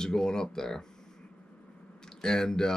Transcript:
Going up there. And